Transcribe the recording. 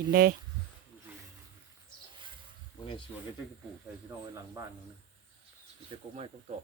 นเลย เบิ่งในสวนก็จะปลูกใส่พี่น้องไว้หลังบ้านเนาะนะ มีแต่กกไม้กกตอก